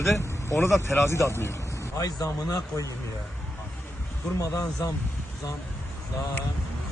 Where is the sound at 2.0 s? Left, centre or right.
Left.